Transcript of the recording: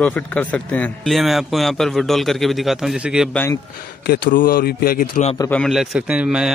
Profit कर सकते हैं। इसलिए मैं आपको यहाँ पर विड्रॉल करके भी दिखाता हूँ, जैसे कि बैंक के थ्रू और यूपीआई के थ्रू यहाँ पर पेमेंट ले सकते हैं। मैं।